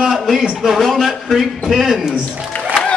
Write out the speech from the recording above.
Not least, the Walnut Creek Pins.